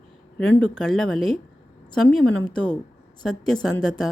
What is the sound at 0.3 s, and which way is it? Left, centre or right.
A woman's voice, centre.